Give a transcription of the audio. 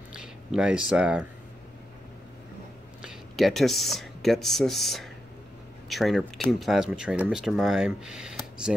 Nice Ghetsis trainer, Team Plasma trainer, Mr. Mime,